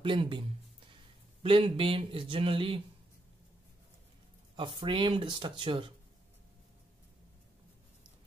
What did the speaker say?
Plinth beam. Plinth beam is generally a framed structure.